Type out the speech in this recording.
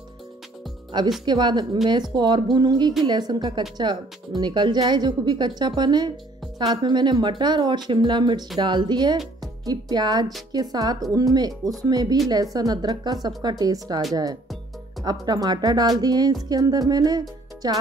अब इसके बाद मैं इसको और भूनूंगी कि लहसुन का कच्चा निकल जाए, जो भी कच्चापन है। साथ में मैंने मटर और शिमला मिर्च डाल दी है कि प्याज के साथ उसमें भी लहसुन अदरक का सबका टेस्ट आ जाए। अब टमाटर डाल दिए हैं इसके अंदर मैंने। 4।